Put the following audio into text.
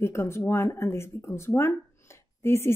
Becomes 1 and this becomes 1. This is